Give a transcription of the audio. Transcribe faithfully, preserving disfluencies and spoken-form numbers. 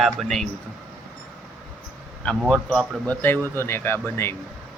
આ બનાવ્યું હતું. આ મોર તો આપણે બતાવ્યો હતો ને, એક આ બનાવ્યું.